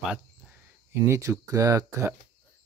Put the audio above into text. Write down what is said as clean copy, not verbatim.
Ini juga agak